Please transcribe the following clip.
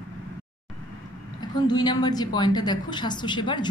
এখন 2 নাম্বার যে পয়েন্টটা দেখো, স্বাস্থ্যসেবার।